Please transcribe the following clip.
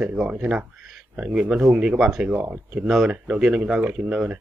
Sẽ gõ như thế nào? Đấy, Nguyễn Văn Hùng thì các bạn sẽ gõ chữ N này. Đầu tiên là chúng ta gõ chữ N này.